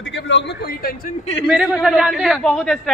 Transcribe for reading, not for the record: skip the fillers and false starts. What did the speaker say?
के ब्लॉग में कोई टेंशन नहीं है। मेरे को सर जानते हैं बहुत।